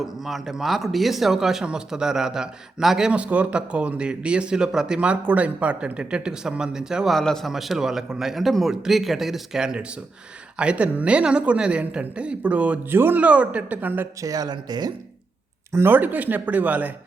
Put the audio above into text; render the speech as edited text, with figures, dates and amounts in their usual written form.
అంటే మాకు డిఎస్సి అవకాశం వస్తుందా రాదా, నాకేమో స్కోర్ తక్కువ ఉంది, డిఎస్సిలో ప్రతి మార్క్ కూడా ఇంపార్టెంట్, టెట్కి సంబంధించి వాళ్ళ సమస్యలు వాళ్ళకు ఉన్నాయి. అంటే 3 కేటగిరీస్ క్యాండిడేట్స్. అయితే నేను అనుకునేది ఏంటంటే ఇప్పుడు జూన్లో టెట్ కండక్ట్ చేయాలంటే నోటిఫికేషన్ ఎప్పుడు ఇవ్వాలి?